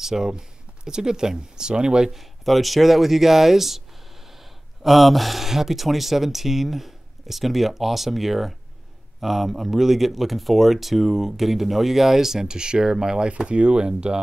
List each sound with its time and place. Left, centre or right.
0.0 s speech: centre
2.0 s speech: centre; by 14.2 s right